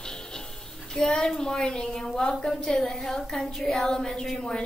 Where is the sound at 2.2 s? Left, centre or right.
Centre.